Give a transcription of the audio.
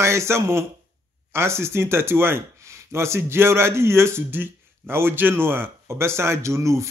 Sɛ mo Acts 16:31 na ɔse gye Awurade Yesu di na wogye no a, ɔbɛsan agye no.